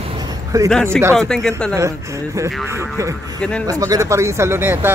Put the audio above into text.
Dancing fountain, ganito lang. Ganun lang. Mas maganda pa rin yung sa Luneta.